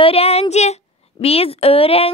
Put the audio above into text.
Öğrenci. Biz öğrenci.